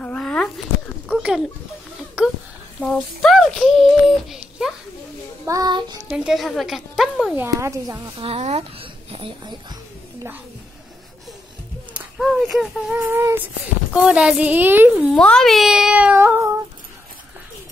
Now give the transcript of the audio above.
Sekarang aku mau pergi ya. Bye. Nanti sampai ketemu ya di jalan. Ayo, ayo. Lah. Hai guys, aku udah di mobil.